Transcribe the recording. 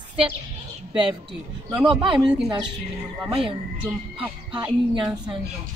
Sixth birthday. Na ɔno ɔbaa music industry no mu no, wama yɛn ndwom papa ne nyansa ndwom.